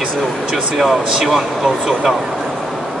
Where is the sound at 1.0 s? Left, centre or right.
Centre.